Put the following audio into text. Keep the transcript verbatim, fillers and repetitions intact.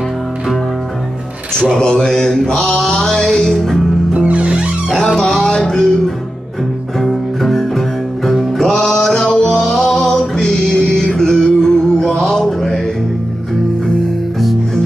Trouble in mind, am I blue? But I won't be blue always.